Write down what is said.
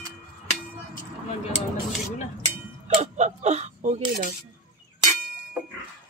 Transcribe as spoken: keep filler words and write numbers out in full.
Magagawa na na. Okay lang.